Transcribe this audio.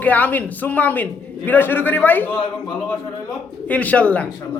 ওকে, আমিন সুম্মা আমিন। ভিডিও শুরু করি ভাই। দোয়া এবং ভালোবাসা রইলো। ইনশাল্লাহ। ইনশাল্লাহ।